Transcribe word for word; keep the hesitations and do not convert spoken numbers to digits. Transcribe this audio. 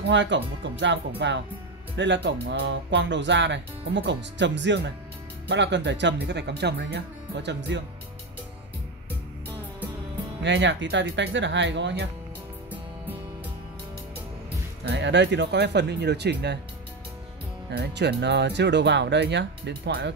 Hai cổng, một cổng ra, một cổng vào. Đây là cổng uh, quang đầu ra này, có một cổng trầm riêng này. Bác nào cần tải trầm thì có thể cắm trầm đây nhá, có trầm riêng. Nghe nhạc tí ta tí tách rất là hay các bác nhá. Đấy, ở đây thì nó có cái phần như điều chỉnh này. Đấy, chuyển uh, chế độ đầu vào ở đây nhá, điện thoại.